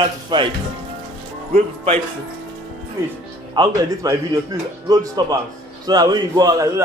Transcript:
To fight. We'll be fighting. Please, I want to edit my video. Please, no disturbance. So that when you go out, I know.